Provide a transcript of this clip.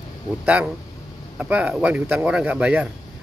Hutang, apa uang dihutang orang nggak bayar.